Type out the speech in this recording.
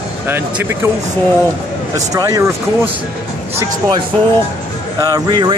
And typical for Australia, of course, 6x4 rear